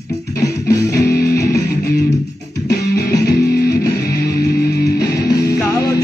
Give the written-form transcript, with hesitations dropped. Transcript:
Kalau.